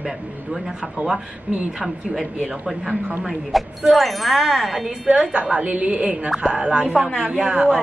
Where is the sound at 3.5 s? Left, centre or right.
Centre.